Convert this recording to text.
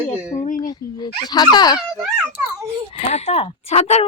ছাতা। ছাতার।